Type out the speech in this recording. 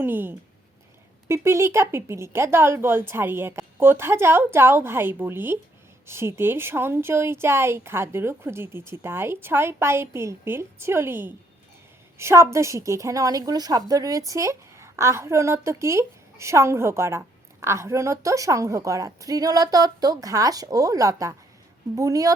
পিপীলিকা পিপীলিকা দলবল ছাড়িয়া কোথা যাও যাও ভাই বলি, শীতের সঞ্চয় চাই খাদ্য খুঁজিতেছি তাই ছয় পায়ে পিলপিল চলি। শব্দ শিখে, এখানে অনেকগুলো শব্দ রয়েছে। আহরণত্ব কি? সংগ্রহ করা। আহরণত্ব সংগ্রহ করা। তৃণলতা অর্থ ঘাস ও লতা। বুনিয়ত।